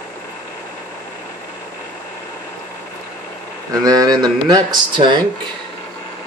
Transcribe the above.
And then in the next tank,